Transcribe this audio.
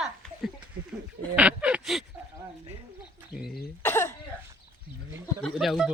એટલે.